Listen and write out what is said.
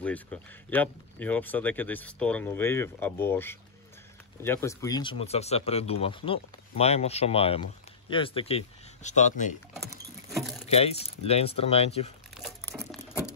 Близько. Я б його все-таки десь в сторону вивів або ж якось по-іншому це все придумав. Ну, маємо, що маємо. Є ось такий штатний кейс для інструментів.